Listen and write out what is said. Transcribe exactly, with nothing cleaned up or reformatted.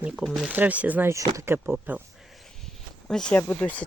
Нікому не треба, всі знають, що таке попел. Ось я буду.